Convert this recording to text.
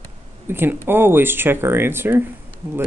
We can always check our answer.